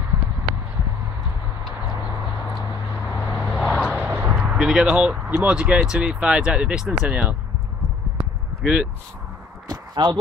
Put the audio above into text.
You're gonna get the whole. You might as well get it till it fades out the distance anyhow. Good. How